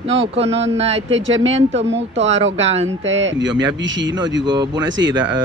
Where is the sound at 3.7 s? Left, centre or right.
Right.